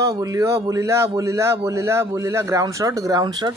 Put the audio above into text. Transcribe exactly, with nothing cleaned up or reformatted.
ବୁଲିବ, ବୁଲିଲା, ବୁଲିଲା, ବୁଲିଲା, ବୁଲିଲା, ground short, ground short.